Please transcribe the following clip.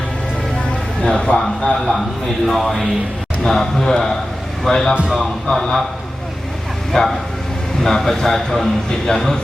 ฝั่งด้านหลังเมนลอย เพื่อไว้รับรองต้อนรับ กับ ประชาชนศิษยานุ